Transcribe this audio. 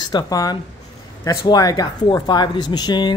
Stuff on. That's why I got 4 or 5 of these machines.